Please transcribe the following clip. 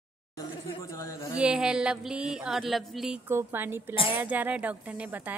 ये है लवली और लवली को पानी पिलाया जा रहा है, डॉक्टर ने बताया।